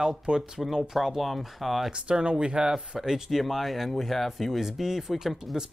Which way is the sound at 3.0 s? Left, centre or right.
Centre.